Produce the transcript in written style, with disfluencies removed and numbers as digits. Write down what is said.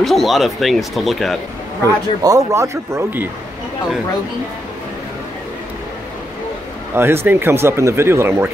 There's a lot of things to look at. Roger. Oh, Roger Broggie. Oh, yeah. Broggie. His name comes up in the video that I'm working.